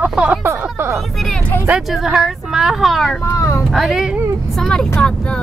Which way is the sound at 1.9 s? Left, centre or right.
Centre.